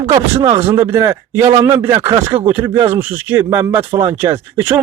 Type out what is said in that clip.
Qapısının ağzında bir dənə yalandan bir dənə kraska götürüb yazmısınız ki, Məmməd filan kəs. Heç.